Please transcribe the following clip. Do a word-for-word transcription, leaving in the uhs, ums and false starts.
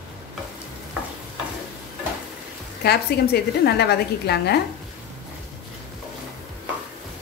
Capsicum சேர்த்துட்டு நல்லா வதக்கிக்கலாங்க.